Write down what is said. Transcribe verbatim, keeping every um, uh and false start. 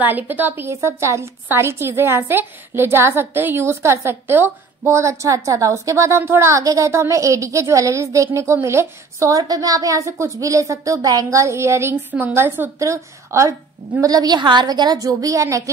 दिवाली पे, तो आप ये सब सारी चीजें यहाँ से ले जा सकते हो, यूज कर सकते हो। बहुत अच्छा अच्छा था। उसके बाद हम थोड़ा आगे गए तो हमें एडी के ज्वेलरीज देखने को मिले। सौ रुपए में आप यहाँ से कुछ भी ले सकते हो, बैंगल, इयररिंग्स, मंगलसूत्र और मतलब ये हार वगैरह जो भी है, नेकलेस।